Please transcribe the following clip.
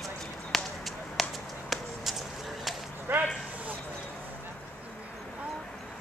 Scratch.